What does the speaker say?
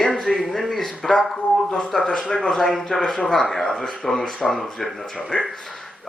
Między innymi z braku dostatecznego zainteresowania ze strony Stanów Zjednoczonych.